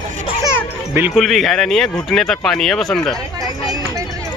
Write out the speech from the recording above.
बिल्कुल भी गहरा नहीं है, घुटने तक पानी है बस अंदर।